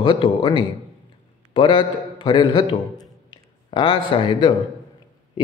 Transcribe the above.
હતો અને પરત ફરેલ હતો. આ શાહેદ.